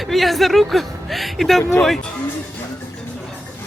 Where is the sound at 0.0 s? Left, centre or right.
Centre.